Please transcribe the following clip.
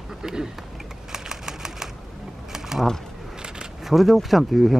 あ、それで奥ちゃんという。